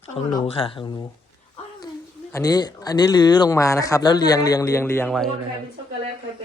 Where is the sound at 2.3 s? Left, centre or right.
Centre.